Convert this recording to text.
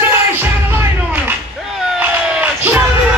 Somebody shine a light on him. Shine a